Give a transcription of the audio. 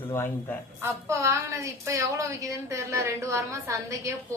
வாங்கிட்டேன். அப்ப வாங்கினது இப்ப எவ்வளவு விக்குதுன்னு தெரியல. 2 வாரமா சந்தைக்கே.